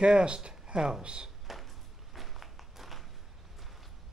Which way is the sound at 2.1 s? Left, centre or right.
Centre.